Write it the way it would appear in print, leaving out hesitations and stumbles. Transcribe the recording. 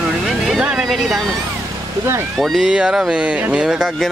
පොඩි අර මේ එකක් ගෙන.